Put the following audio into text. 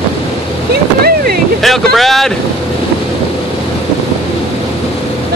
He's waving. Hey, Uncle Brad.